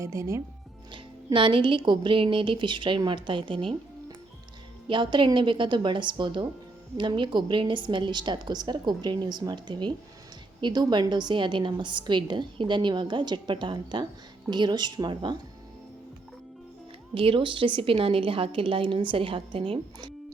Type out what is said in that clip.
ಇದ್ದೇನೆ. ನಾನಿಲ್ಲಿ ಕೊಬ್ಬರಿ ಎಣ್ಣೆಯಲ್ಲಿ ಫಿಶ್ ಫ್ರೈ ಮಾಡ್ತಾ ಇದ್ದೇನೆ. ಯಾವ ಥರ ಎಣ್ಣೆ ಬೇಕಾದರೂ ಬಳಸ್ಬೋದು. ನಮಗೆ ಕೊಬ್ಬರಿ ಎಣ್ಣೆ ಸ್ಮೆಲ್ ಇಷ್ಟ, ಅದಕ್ಕೋಸ್ಕರ ಕೊಬ್ಬರಿ ಎಣ್ಣೆ ಯೂಸ್ ಮಾಡ್ತೀವಿ. ಇದು ಬಂಡೋಸೆ, ಅದೇ ನಮ್ಮ ಸ್ಕ್ವಿಡ್. ಇದನ್ನು ಇವಾಗ ಚಟ್ಪಟ ಅಂತ ಗೀ ರೋಸ್ಟ್ ಮಾಡುವ. ಗೀ ರೋಸ್ಟ್ ರೆಸಿಪಿ ನಾನಿಲ್ಲಿ ಹಾಕಿಲ್ಲ, ಇನ್ನೊಂದು ಸರಿ ಹಾಕ್ತೇನೆ.